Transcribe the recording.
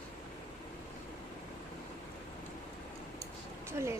চলে।